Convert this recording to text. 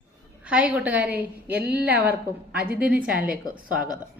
Hi കൂട്ടുകാരെ, എല്ലാവർക്കും അജിദിനി ചാനലിലേക്ക് സ്വാഗതം.